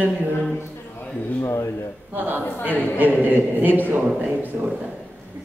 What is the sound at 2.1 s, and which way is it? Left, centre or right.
A woman's voice, right.